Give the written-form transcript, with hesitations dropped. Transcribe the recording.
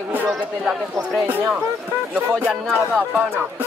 Seguro que te la dejo preña. No follas nada, pana.